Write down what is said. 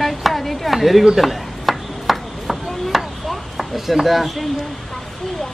Very good അല്ലേ? പക്ഷെ എന്താ?